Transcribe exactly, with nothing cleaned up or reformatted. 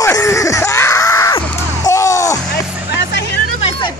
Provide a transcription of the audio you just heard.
Oh! I, as I handed him, I said,